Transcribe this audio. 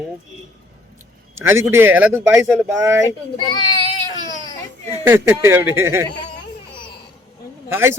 ஆதிக்குட்டி, எல்லாத்துக்கும் பாய் சொல்லு. பாய். எப்படி ஹாய்.